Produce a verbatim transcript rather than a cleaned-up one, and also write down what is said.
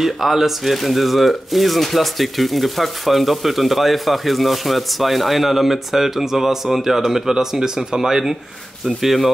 Alles wird in diese miesen Plastiktüten gepackt, vor allem doppelt und dreifach. Hier sind auch schon wieder zwei in einer, damit es hält und sowas. Und ja, damit wir das ein bisschen vermeiden, sind wir immer